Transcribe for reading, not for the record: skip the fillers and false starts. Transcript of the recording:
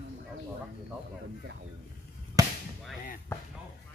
Tốt rồi, bắt vừa tốt rồi. Cái đầu. Nè.